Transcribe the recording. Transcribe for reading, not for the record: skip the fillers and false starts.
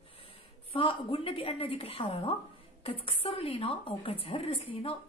فقلنا بان ديك الحرارة كتكسر لينا أو كتهرس لينا.